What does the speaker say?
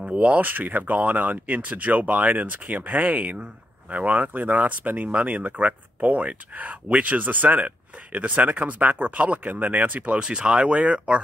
Wall Street have gone on into Joe Biden's campaign. Ironically, they're not spending money in the correct point, which is the Senate. If the Senate comes back Republican, then Nancy Pelosi's highway or